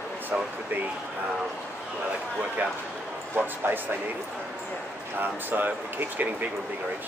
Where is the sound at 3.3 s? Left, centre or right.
Right.